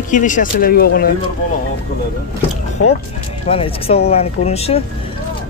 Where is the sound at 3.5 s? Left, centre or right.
Centre.